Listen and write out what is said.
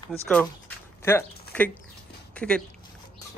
Let's go. Yeah, kick, kick it.